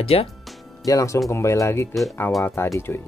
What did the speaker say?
Aja dia langsung kembali lagi ke awal tadi cuy.